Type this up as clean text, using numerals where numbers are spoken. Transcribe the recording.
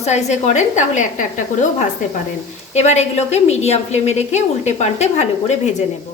সাইজে করেন তাহলে একটা একটা করেও ভাজতে পারেন। এবার এগুলোকে মিডিয়াম ফ্লেমে রেখে উল্টে পাল্টে ভালো করে ভেজে নেব।